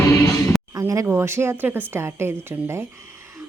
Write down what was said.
അങ്ങനെ ഘോഷയാത്രയൊക്കെ സ്റ്റാർട്ട് ചെയ്തിട്ടുണ്ട്.